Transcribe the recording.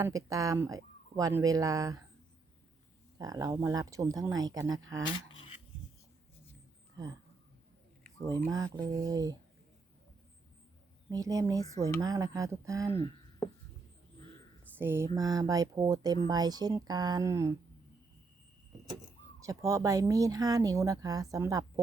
ไปตามวันเวลา ค่ะเรามารับชมทั้งในกันนะคะ ค่ะ สวยมากเลย มีดเล่มนี้สวยมากนะคะทุกท่าน เสมาใบโพเต็มใบเช่นกัน เฉพาะใบมีด5 นิ้วนะคะสำหรับพก